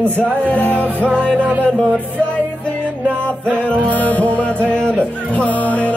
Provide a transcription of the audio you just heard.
Inside I find nothing but faith in nothing. I wanna pull my tender heart in.